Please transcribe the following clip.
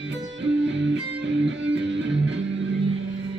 (no speech)